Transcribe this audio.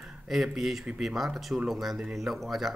အဲ့ PHP မှာတချို့လုပ်ငန်းတွေလုပ်သွားကြ။